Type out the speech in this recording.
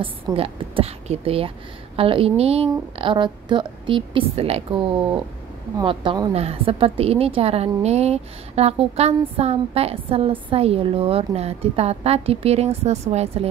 Nggak pecah gitu ya. Kalau ini rodok tipis lekku motong. Nah, seperti ini caranya, lakukan sampai selesai ya, Lur. Nah, ditata di piring sesuai selera.